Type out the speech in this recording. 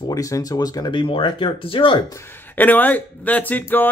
40 sensor was going to be more accurate to zero. Anyway, that's it, guys.